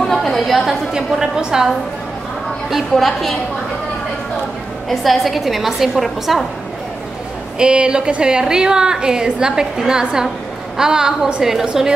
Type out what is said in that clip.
Uno que no lleva tanto tiempo reposado, y por aquí está ese que tiene más tiempo reposado. Lo que se ve arriba es la pectinasa, abajo se ven los sólidos.